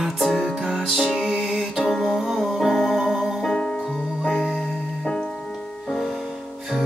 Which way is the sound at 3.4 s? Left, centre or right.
Centre.